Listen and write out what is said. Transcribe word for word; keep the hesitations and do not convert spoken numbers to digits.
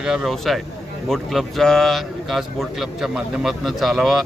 सगळा व्यवसाय बोट क्लबचा, कास बोट क्लबच्या माध्यमातून चालावा.